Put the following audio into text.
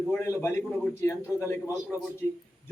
ಗೋಡೆಲ್ಲ ಬಲಿಕುಣ ಬೊಡ್ಚಿ, ಯಂತ್ರದ ಲೆಕ್ಕ ಮಲ್ಪುಣ ಬೊಡ್ಚಿ.